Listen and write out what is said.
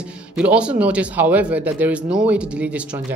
You'll also notice, however, that there is no way to delete this transaction.